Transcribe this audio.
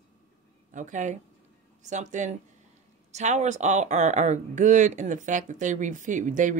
Okay? Something, towers all are good in the fact that they